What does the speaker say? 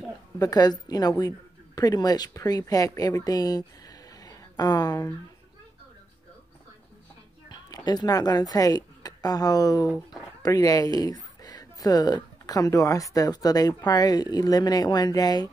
Because, you know, we pretty much pre-packed everything. It's not going to take a whole 3 days to come do our stuff. So they probably eliminate one day.